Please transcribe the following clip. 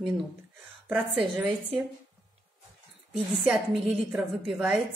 минут. Процеживаете, 50 мл выпиваете.